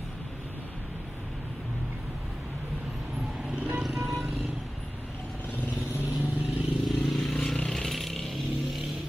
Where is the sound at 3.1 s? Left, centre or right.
Centre.